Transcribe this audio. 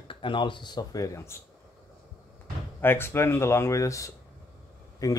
Analysis of variance. I explain in the languages English.